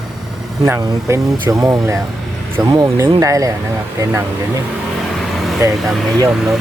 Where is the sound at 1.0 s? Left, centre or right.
Right.